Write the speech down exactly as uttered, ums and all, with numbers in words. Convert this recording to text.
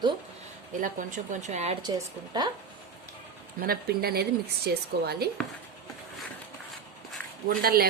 ఇలా కొంచెం కొంచెం యాడ్ చేసుకుంటా మన పిండి అనేది మిక్స్ చేసుకోవాలి. ఉండలు.